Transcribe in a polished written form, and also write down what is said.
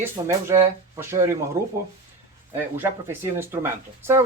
Звісно, ми вже поширюємо групу уже професійного інструменту. Це